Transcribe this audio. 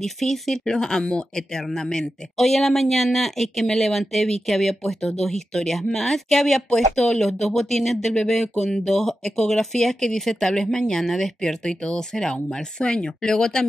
Difícil, los amo eternamente. Hoy en la mañana que me levanté vi que había puesto dos historias más, que había puesto los dos botines del bebé con dos ecografías que dice tal vez mañana despierto y todo será un mal sueño. Luego también